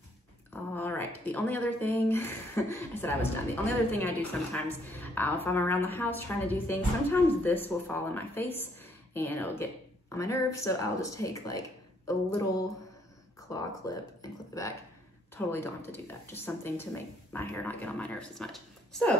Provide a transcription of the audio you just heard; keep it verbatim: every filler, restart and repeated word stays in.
All right, the only other thing, I said I was done. The only other thing I do sometimes, uh, if I'm around the house trying to do things, sometimes this will fall in my face and it'll get on my nerves. So I'll just take like a little claw clip and clip it back. Totally don't have to do that. Just something to make my hair not get on my nerves as much. So.